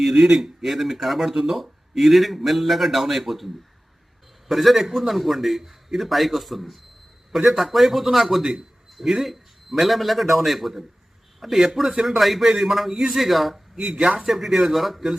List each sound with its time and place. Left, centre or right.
0.0 s a man's voice: centre
13.7 s speech: right
14.3 s a man's voice: centre